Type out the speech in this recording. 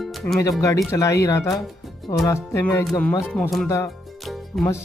फिर मैं जब गाड़ी चला ही रहा था तो रास्ते में एकदम मस्त मौसम था, मस्त।